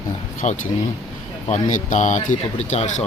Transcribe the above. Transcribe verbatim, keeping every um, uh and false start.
นะเข้าถึงความเมตตาที่พระพุทธเจ้าสอน